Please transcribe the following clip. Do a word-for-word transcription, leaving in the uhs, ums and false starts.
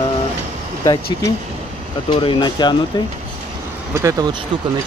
Датчики, которые натянуты. Вот эта вот штука.